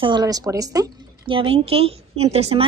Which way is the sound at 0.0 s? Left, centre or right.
Centre.